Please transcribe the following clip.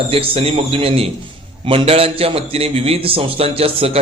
अध्यक्ष सनी मगदूम यांनी मंडळांच्या मदतीने विविध संस्थांच्या सहकार्य.